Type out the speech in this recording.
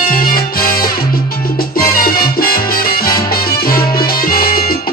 (no speech)